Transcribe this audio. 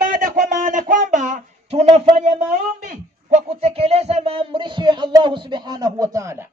Ibada kwa maana kwamba tunafanya maombi kwa kutekeleza maamrisho ya Allahu subhanahu wa ta'ala.